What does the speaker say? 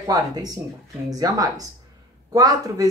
45, 15 a mais. 4 vezes